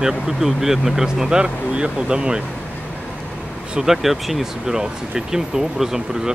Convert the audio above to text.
Я бы купил билет на Краснодар и уехал домой. В Судак я вообще не собирался. Каким-то образом произошло.